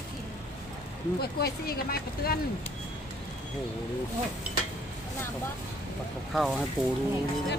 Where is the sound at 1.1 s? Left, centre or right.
Left.